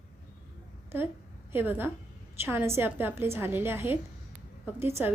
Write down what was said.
तर हे बघा, छान असे आप्पे आपले झालेले आहेत. अगदी चवी.